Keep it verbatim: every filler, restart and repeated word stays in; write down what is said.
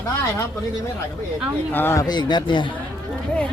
ได้ครับ ตอนนี้ยังไม่ถ่ายกับพระเอก อ่าพระเอกแนทเนี่ย